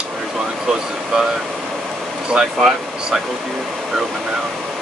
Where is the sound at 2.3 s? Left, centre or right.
Centre.